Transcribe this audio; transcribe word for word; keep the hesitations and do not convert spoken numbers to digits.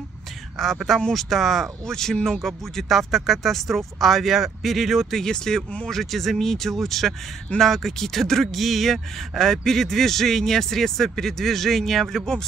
Потому что очень много будет автокатастроф, авиаперелеты, если можете, замените лучше на какие-то другие передвижения, средства передвижения. В любом